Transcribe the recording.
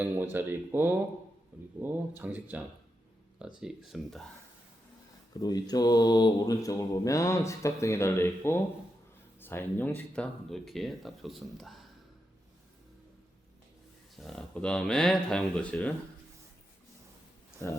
자리 있고 그리고 장식장까지 있습니다. 그리고 이쪽 오른쪽을 보면 식탁 등이 달려 있고 4인용 식탁 놓기에 딱 좋습니다. 자, 그 다음에 다용도실. 자,